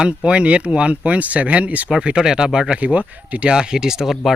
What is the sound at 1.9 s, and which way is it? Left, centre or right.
Speech, centre.